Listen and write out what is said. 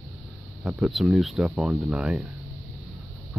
I put some new stuff on tonight.